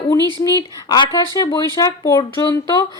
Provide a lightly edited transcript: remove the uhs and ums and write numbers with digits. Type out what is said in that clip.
19 minute 28শে Boishakh পর্যন্ত।